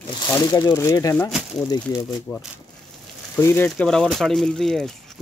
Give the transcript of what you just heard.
और साड़ी का जो रेट है ना वो देखिए आप एक बार, फ्री रेट के बराबर साड़ी मिल रही है।